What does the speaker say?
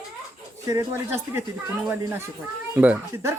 शर्यतवाले जास्त घेते ती, पुणेवाली, नाशिकवाली. असे दर.